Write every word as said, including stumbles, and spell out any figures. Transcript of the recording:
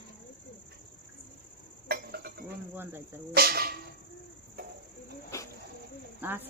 ओम गोंदायचा ओम. असं.